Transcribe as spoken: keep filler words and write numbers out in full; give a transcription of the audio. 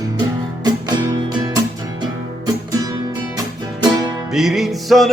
Bir insan.